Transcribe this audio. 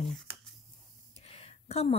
Come.